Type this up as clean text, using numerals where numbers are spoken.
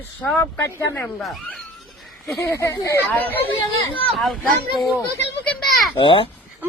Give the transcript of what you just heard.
সব কাটটা আমরা। হ্যাঁ।